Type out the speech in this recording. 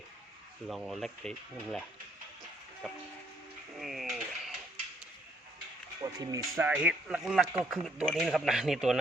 ลองเอาเล็กไปนั่นแหละ ครับ ตัวที่มีสาเหตุหลักๆก็คือตัวนี้นะครับนะนี่ตัว